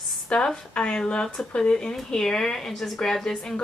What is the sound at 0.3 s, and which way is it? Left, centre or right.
Speech, centre.